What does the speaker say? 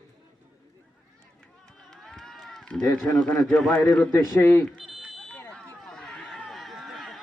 দিয়েছেন ওখানে জোবাইরের উদ্দেশ্যেই।